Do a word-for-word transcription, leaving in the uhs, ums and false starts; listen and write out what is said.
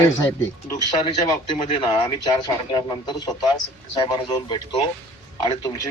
साहेब ते. नुकसानीच्या बाबतीमध्ये ना आम्ही चार साडेचार नंतर स्वतः साहेबांना जाऊन भेटतो आणि तुमची.